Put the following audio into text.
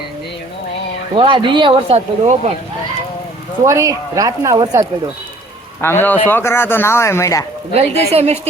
થોડા દીએ વરસાદ પડ્યો હો પણ. સોરી, રાતના વરસાદ પડ્યો. આમ તો છોકરા તો નાવાય મળ્યા. ગલતી છે મિસ્ટેક.